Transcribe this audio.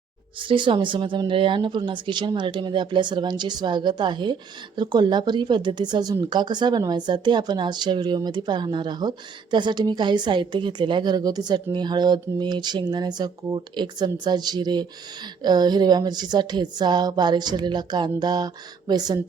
श्री स्वामी समर्थ मंडळी, अन्नपूर्णास किचन मराठीमध्ये आपल्या सर्वांचे स्वागत आहे. तर कोल्हापुरी पद्धतीचा झुणका कसा बनवायचा ते आपण आजच्या व्हिडिओमध्ये पाहणार आहोत. त्यासाठी मी काही साहित्य घेतलेलं आहे. घरगुती चटणी, हळद, मीठ, शेंगदाण्याचा कूट, एक चमचा जिरे, हिरव्या मिरचीचा ठेचा, बारीक चिरलेला कांदा, बेसन.